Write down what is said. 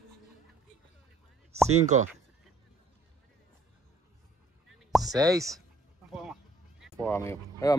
5. 6. No puedo más. Amigo.